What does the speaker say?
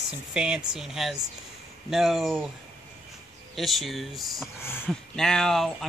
And fancy and has no issues. Now I'm